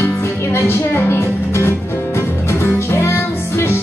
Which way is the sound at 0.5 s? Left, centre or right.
Left.